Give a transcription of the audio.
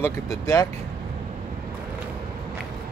Look at the deck.